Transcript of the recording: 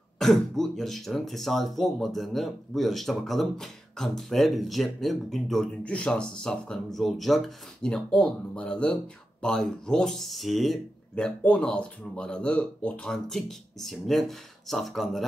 Bu yarışların tesadüf olmadığını bu yarışta bakalım kanıtlayabilecek mi? Bugün dördüncü şanslı safkanımız olacak. Yine 10 numaralı Bay Rossi ve 16 numaralı Otantik isimli safkanlara.